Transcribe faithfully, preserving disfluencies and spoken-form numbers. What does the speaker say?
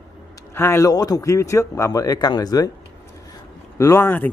Hai lỗ thông khí phía trước và một e căng ở dưới. Loa thì.